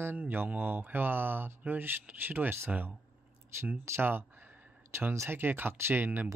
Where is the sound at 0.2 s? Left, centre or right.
Right.